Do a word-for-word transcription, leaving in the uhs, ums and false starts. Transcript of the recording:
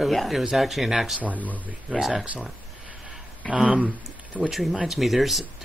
Yeah. It was actually an excellent movie. It was Yeah. excellent. Um, which reminds me, there's.